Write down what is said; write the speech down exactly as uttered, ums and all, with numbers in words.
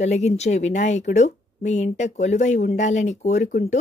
తొలగించే వినాయకుడు మీ ఇంట కొలువై ఉండాలని కోరుకుంటూ.